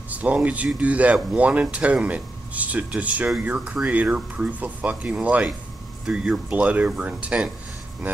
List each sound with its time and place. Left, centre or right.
0.1 s speech: centre